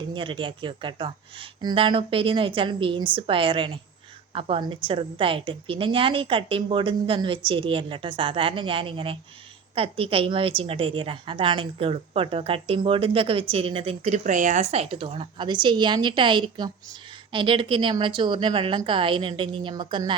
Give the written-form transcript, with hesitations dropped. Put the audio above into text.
അരിഞ്ഞ് റെഡിയാക്കി വെക്കാം കേട്ടോ. എന്താണ് ഉപ്പേരി എന്ന് വെച്ചാൽ ബീൻസ് പയറാണ്. അപ്പോൾ ഒന്ന് ചെറുതായിട്ട്, പിന്നെ ഞാൻ ഈ കട്ടിംഗ് ബോർഡിന്റെ ഒന്ന് വെച്ച് എരിയല്ല കേട്ടോ. സാധാരണ ഞാനിങ്ങനെ കത്തി കൈമ വെച്ച് ഇങ്ങോട്ട് എരിയല, അതാണ് എനിക്ക് എളുപ്പം കേട്ടോ. കട്ടിംഗ് ബോർഡിന്റെ ഒക്കെ വെച്ച് എരിയണത് എനിക്കൊരു പ്രയാസമായിട്ട് തോന്നും. അത് ചെയ്യാഞ്ഞിട്ടായിരിക്കും. അതിന്റെ ഇടയ്ക്ക് നമ്മളെ ചോറിന് വെള്ളം കായുന്നുണ്ട്. ഇനി നമുക്കൊന്ന്.